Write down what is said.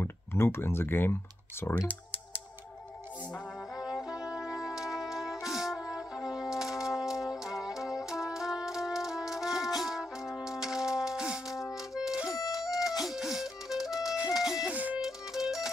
noob in the game, sorry.